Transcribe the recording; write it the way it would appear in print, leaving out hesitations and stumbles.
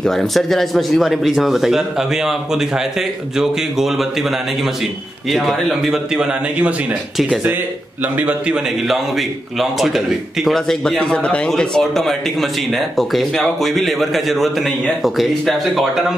के बारे में। सर जरा इस मशीन के बारे में प्लीज हमें बताइए। सर अभी हम आपको दिखाए थे जो कि गोल बत्ती बनाने की मशीन, ये हमारे लंबी बत्ती बनाने की मशीन है। ठीक है सर। लंबी बत्ती बनेगी, long wick, long cotton wick. ठीक है, थोड़ा सा एक बत्ती से बताएंगे। ऑटोमेटिक मशीन है। ओके। इसमें आपको कोई भी लेबर का जरूरत नहीं है। ओके। इस टाइप से कॉटन हम